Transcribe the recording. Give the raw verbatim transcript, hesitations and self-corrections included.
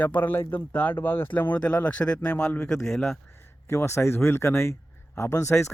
व्यापाऱ्याला एकदम दाट बाग असल्यामुळे त्याला लक्षात येत नाही माल विकत घ्यायला किंवा साईज होईल का नाही. आपण साईज.